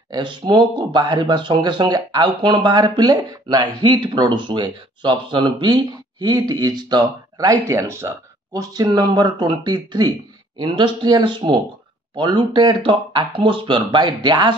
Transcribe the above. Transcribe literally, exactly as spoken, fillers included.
smoke ବାହାରିବା ସଙ୍ଗେ ସଙ୍ଗେ ଆଉ କ'ଣ ବାହାରେ ପିଲେ ନା ହିଟ୍ ପ୍ରଡ୍ୟୁସ୍ ହୁଏ so option B heat is the right answer question number twenty three industrial smoke polluted the atmosphere by dash.